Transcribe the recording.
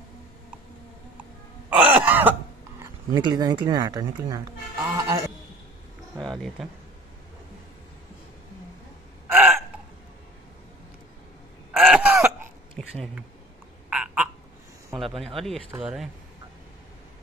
निक्लिन आँट, निक्लिन आँट। अलि यता। एकछिन एकछिन। मलाई पनि अलि यस्तो गर है।